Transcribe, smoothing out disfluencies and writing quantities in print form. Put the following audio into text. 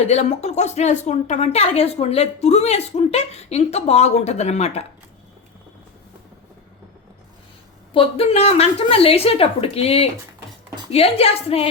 ఇలా ముక్కలు కోసం వేసుకుంటామంటే అలాగే వేసుకోండి, లేదు తురుము వేసుకుంటే ఇంకా బాగుంటుంది అన్నమాట. పొద్దున్న మంచం మీద లేచేటప్పటికి ఏం చేస్తున్నాయి?